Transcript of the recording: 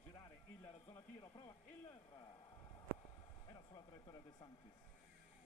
Girare Hiller, zona tiro, prova Hiller, era sulla traiettoria De Sanctis.